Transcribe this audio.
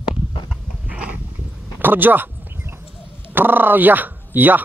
Ya. Ya. Ya.